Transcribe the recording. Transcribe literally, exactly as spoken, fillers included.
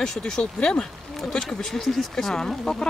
Что ты шел прямо, а точка почему-то не скосила. А, ну, по.